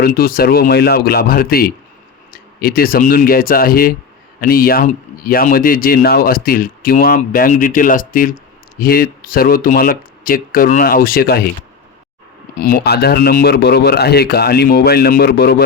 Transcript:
परंतु सर्व महिला लाभार्थी येथे समजून घ्यायचं आहे आणि यामध्ये जे नाव असतील किंवा बँक डिटेल असतील, हे सर्व तुम्हाला चेक करणं आवश्यक आहे. आधार नंबर बरोबर आहे का आणि मोबाईल नंबर बरोबर.